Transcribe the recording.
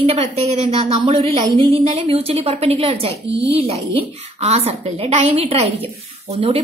ഇതിന്റെ പ്രത്യേകത എന്താ? നമ്മളൊരു ലൈനിൽ നിന്നല്ലേ മ്യൂച്വലി പെർപെൻഡിക്കുലർ വരച്ചാൽ ഈ ലൈൻ ആ സർക്കിളിന്റെ ഡയമീറ്റർ ആയിരിക്കും. ഒന്നുകൂടി.